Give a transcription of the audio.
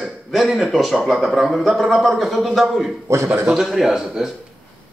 Δεν είναι τόσο απλά τα πράγματα. Μετά πρέπει να πάρω και αυτό τον ταβούλι. Όχι απαραίτητα. Αυτό δεν χρειάζεται.